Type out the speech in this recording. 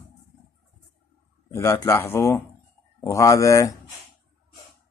إذا تلاحظوه، وهذا.